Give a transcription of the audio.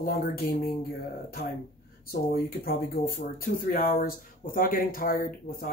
Longer gaming time. So you could probably go for 2-3 hours without getting tired, without